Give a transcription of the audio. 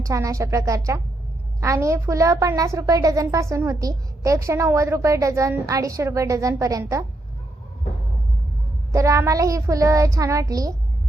छान अशा प्रकारच्या. आणि फुलं 50 रुपये डझनपासून होती ते 190 रुपये डझन, 250 रुपये डझनपर्यंत. तर आम्हाला ही फुलं छान वाटली.